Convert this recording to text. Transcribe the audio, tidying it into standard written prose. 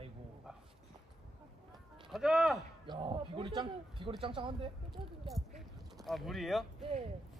아이고. 가자. 야, 비거리 짱짱한데? 아, 물이에요? 네.